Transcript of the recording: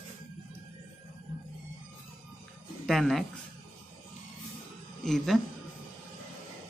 Tan x is the